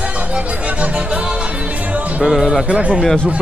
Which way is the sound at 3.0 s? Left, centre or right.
Centre.